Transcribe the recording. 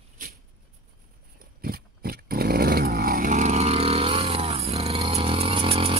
(no speech)